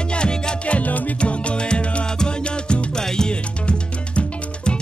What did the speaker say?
Nyariga kelo mikwongo wero agonyo supa yie.